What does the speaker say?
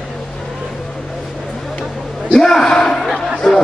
Ya.